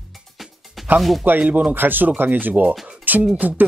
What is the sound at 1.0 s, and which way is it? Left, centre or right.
Speech, centre.